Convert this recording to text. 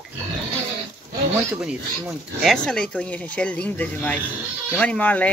Muito bonitos, muito. Essa leitoinha, gente, é linda demais. Tem um animal alegre.